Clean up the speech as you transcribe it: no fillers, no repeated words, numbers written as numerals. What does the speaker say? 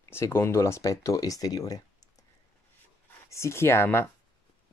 Secondo l'aspetto esteriore. Si chiama